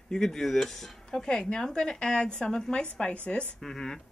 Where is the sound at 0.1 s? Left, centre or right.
Centre.